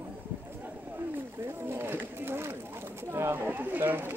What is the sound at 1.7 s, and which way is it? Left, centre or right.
Chatter, right.